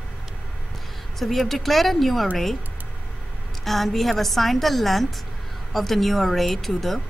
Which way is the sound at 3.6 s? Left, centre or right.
Centre.